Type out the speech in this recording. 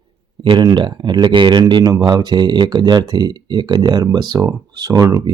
એરંડા એટલે કે એરંડીનો ભાવ છે 1000થી 1216 રૂપિયા.